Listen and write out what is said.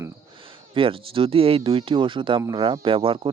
Viewers, যদি এই দুইটি ওষুধ আপনারা ব্যবহার।